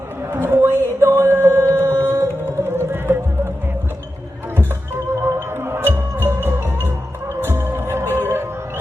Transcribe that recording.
ช่วยดล happy เลย